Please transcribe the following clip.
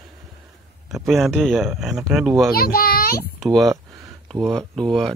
Tapi nanti ya enaknya dua gini. Dua, dua, dua.